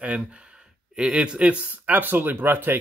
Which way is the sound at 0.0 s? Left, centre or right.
Right.